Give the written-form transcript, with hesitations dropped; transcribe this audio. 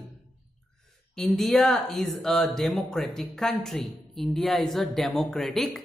India is a democratic country. India is a democratic